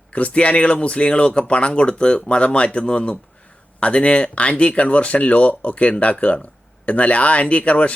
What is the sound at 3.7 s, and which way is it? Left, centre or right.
Speech, left.